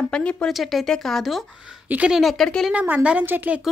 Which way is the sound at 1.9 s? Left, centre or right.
Right.